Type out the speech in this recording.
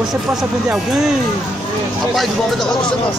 Você possa vender alguém? Rapaz, de momento agora você não.